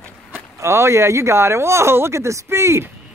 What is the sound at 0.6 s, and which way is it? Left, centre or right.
Speech, right.